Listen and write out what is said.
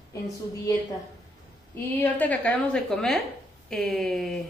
En su dieta. Y ahorita que acabamos de comer,